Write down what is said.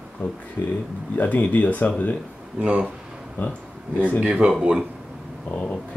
Okay. I think you did yourself, is it? No. Huh? You gave her a bone. Oh, okay.